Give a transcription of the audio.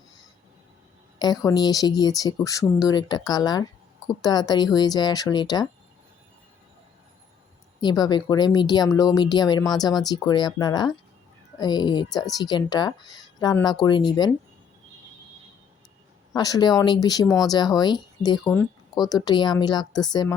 এখনই এসে গিয়েছে খুব সুন্দর একটা কালার। খুব তাড়াতাড়ি হয়ে যায় আসলে এটা। এভাবে করে মিডিয়াম লো মিডিয়ামের মাঝামাঝি করে আপনারা এই চিকেনটা রান্না করে নেবেন। আসলে অনেক বেশি মজা হয়। দেখুন কতটাই আমি লাগতেছে।